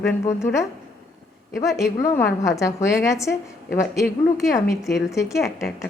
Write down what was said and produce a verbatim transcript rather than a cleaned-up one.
বন্ধুরা। এবার এগুলো আমার ভাজা হয়ে গেছে। এবার এগুলোকে আমি তেল থেকে একটা একটা।